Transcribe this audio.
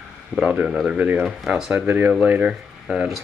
But I'll do another video, outside video later. I just